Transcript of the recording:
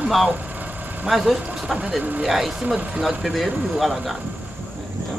Normal. Mas hoje, como você está vendo, em cima do final de fevereiro, o rio alagado. Então,